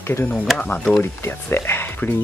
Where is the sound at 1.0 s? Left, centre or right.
Left.